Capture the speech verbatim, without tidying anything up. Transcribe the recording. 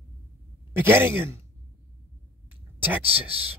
Beginning in Texas.